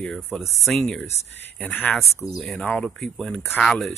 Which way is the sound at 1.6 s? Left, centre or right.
Left.